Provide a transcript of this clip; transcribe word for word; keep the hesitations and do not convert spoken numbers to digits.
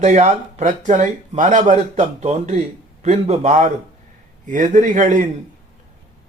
தந்தையால் பிரச்சனை, மன வருத்தம் தோன்றி பின்பு மாறும். எதிரிகளின்.